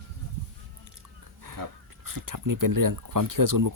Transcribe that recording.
ครับ ครับนี่เป็นเรื่องความเชื่อส่วนบุค